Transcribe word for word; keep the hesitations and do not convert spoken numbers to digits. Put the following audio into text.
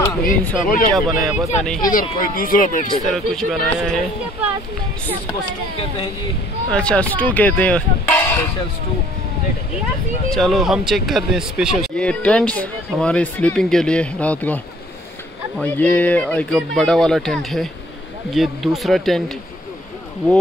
इन साहब ने क्या बनाया पता नहीं, इधर कोई दूसरा बैठे इस तरह कुछ बनाया है। इसको स्टू कहते हैं जी। अच्छा, स्टू कहते हैं, स्पेशल स्टू। चलो हम चेक करते हैं स्पेशल। ये टेंट्स हमारे स्लीपिंग के लिए रात को, और ये एक बड़ा वाला टेंट है, ये दूसरा टेंट वो।